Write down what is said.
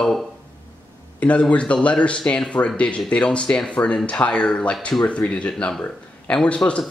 In other words, the letters stand for a digit. They don't stand for an entire like 2 or 3 digit number. And we're supposed to